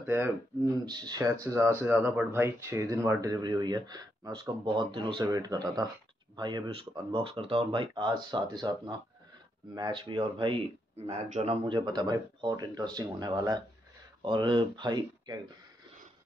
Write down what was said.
हैं शायद से ज़्यादा से ज़्यादा, बट भाई 6 दिन बाद डिलीवरी हुई है। मैं उसका बहुत दिनों से वेट कर रहा था भाई। अभी उसको अनबॉक्स करता हूँ और भाई आज साथ ही साथ ना मैच भी, और भाई मैच जो ना मुझे पता भाई बहुत इंटरेस्टिंग होने वाला है। और भाई क्या।